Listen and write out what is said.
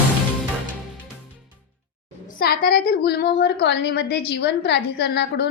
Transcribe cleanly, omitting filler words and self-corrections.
साताऱ्यातील गुलमोहर कॉलनीमध्ये जीवन प्राधिकरणाकडून.